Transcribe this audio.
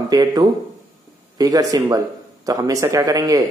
Compare to bigger symbol. तो हमेशा क्या करेंगे?